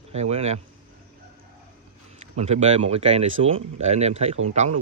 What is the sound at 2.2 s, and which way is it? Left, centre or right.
Speech, centre.